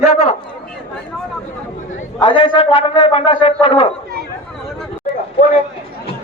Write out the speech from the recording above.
या चला. अजय शेठ वाटणे, बंडा शेठ पडवळ. कोण आहे?